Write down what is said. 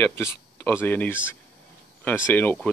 Yep, just Ozzy, and he's kind of sitting awkward.